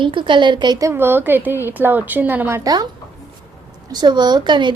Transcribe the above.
Pink కలర్కి అయితే work అయితే ఇట్లా వచ్చిందనమాట. సో వర్క్ అనేది.